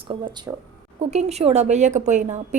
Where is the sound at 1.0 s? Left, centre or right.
Right.